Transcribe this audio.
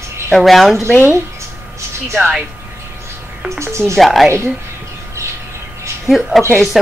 Around me? He died. He died. Okay, so